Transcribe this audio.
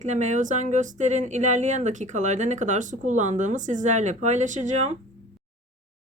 Eklemeye özen gösterin. İlerleyen dakikalarda ne kadar su kullandığımı sizlerle paylaşacağım.